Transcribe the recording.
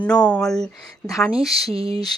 নল, ধানের শীষ।